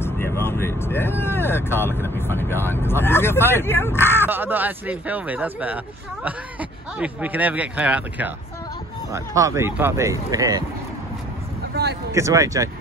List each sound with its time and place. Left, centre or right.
0.0 s vehicle: centre
3.4 s speech: centre
4.3 s speech: centre
11.7 s a sound: right
12.1 s speech: centre